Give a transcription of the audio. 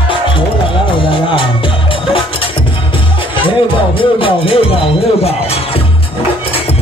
Oh la la, oh la la. Here we go, here we go, here we go, here we go.